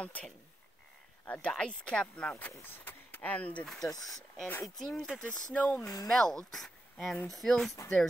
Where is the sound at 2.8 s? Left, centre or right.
Left.